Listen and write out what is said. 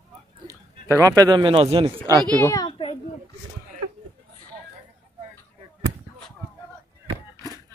Pega uma pedra menorzinha ali. Ah, pegou. Peguei, ó, perdi.